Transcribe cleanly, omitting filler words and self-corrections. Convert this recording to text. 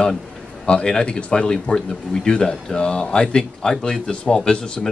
Done. And I think it's vitally important that we do that. I believe the Small Business